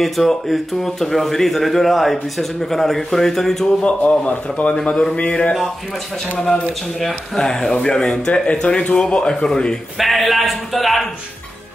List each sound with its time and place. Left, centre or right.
0.0 s speech: centre
3.8 s a man's voice: left
6.3 s speech: centre
9.9 s speech: centre